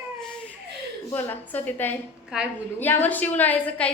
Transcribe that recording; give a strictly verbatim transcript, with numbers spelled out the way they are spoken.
बोला स्वातीताई. काय बोलू? यावर्षी उन्हाळ्याचं काही.